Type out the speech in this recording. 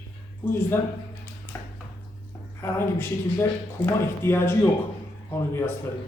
Bu yüzden herhangi bir şekilde kuma ihtiyacı yok Anubiasların.